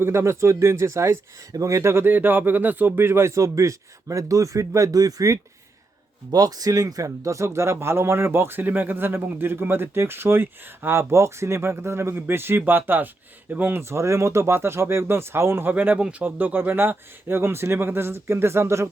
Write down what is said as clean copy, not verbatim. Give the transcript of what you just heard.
কিন্তু আপনার 14 ইঞ্চি সাইজ এবং এটা হবে কিন্তু 24 by 24, মানে 2 feet by 2 feet box ceiling fan. দর্শক, যারা ভালো মানের box ceiling fan কিনতে চান এবং দীর্ঘমেয়াদী টেকসই box ceiling fan কিনতে চান এবং বেশি বাতাস এবং ঝড়ের মতো বাতাস হবে, একদম সাউন্ড হবে না এবং শব্দ করবে না, এরকম সিলিং ফ্যান কিনতে চান দর্শক।